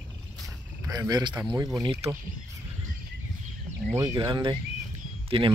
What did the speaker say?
Pueden ver, está muy bonito, muy grande. Tiene